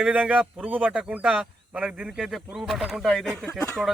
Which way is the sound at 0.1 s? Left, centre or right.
Right.